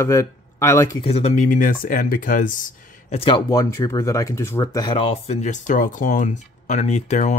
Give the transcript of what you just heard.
Of it. I like it because of the meminess and because it's got one trooper that I can just rip the head off and just throw a clone underneath there.